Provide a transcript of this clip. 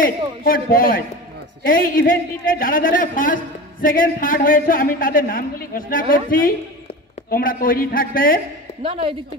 For boys. এই ইভেন্টটিতে যারা যারা first, second, third হয়েছে, আমি তাদের নামগুলি ঘোষণা করছি, তোমরা তৈরি থাকবে। না না, এদিক থেকে।